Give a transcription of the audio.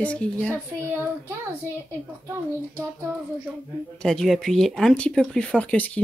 Qu'est-ce qu'il y a? Ça fait 15 et pourtant on est le 14 aujourd'hui. T'as dû appuyer un petit peu plus fort que ce qu'il